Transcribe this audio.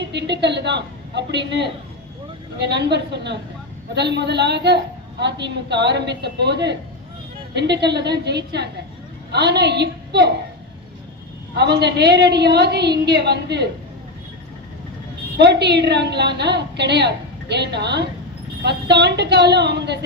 திண்டுக்கல் தான் அப்படின்னு எங்க நண்பர் சொன்னாங்க. முதல் முதலாக அதிமுக ஆரம்பித்த போது திண்டுக்கல்ல தான் ஜெயிச்சாங்க. ஆனா இப்போ அவங்க நேரடியாக இங்கே வந்து போட்டியிடுறாங்களான்னா கிடையாது. ஏன்னா 10 ஆண்டு காலம் அவங்க.